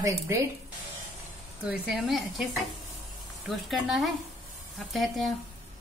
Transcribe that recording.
एक ब्रेड, तो इसे हमें अच्छे से टोस्ट करना है। आप चाहते हैं।